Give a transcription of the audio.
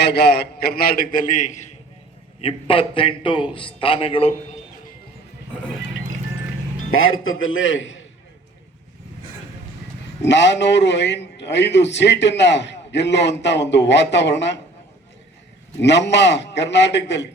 ಆಗ ಕರ್ನಾಟಕದಲ್ಲಿ 28 ಸ್ಥಾನಗಳು, ಭಾರತದಲ್ಲೇ 405 ಸೀಟನ್ನ ಗೆಲ್ಲುವಂತ ಒಂದು ವಾತಾವರಣ ನಮ್ಮ ಕರ್ನಾಟಕದಲ್ಲಿ.